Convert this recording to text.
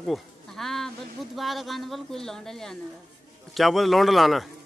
हाँ, बोल बुधवार का बोल कोई लौंडा ले आना। क्या बोले, लौंडा लाना?